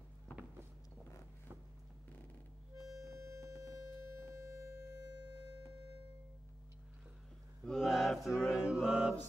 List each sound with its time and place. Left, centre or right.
2.8 s harmonica: centre
3.1 s a sound: right
4.6 s music: right
7.6 s mantra: centre
8.5 s mantra: centre